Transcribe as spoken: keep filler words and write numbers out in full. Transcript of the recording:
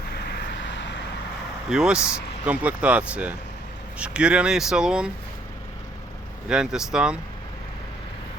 І ось комплектація. Шкіряний салон. Гляньте стан.